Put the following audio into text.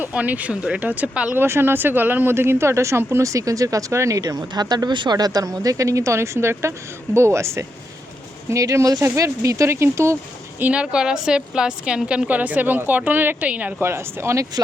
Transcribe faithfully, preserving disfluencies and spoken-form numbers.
অনেক সুন্দর। এটা হচ্ছে পালক বসানো আছে গলার মধ্যে কিন্তু, এটা সম্পূর্ণ সিকোয়েন্সের কাজ করা নেটের মধ্যে। হাতাটা বেশ শর্ট হাতার মধ্যে। এখানে কিন্তু অনেক সুন্দর একটা বউ আছে, নেটের মধ্যে থাকবে। আর ভিতরে কিন্তু ইনার করা আছে, plus can can করা আছে এবং কটনের একটা ইনার করা আছে। অনেক।